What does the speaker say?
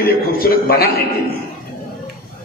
लिए, खूबसूरत बनाने के लिए।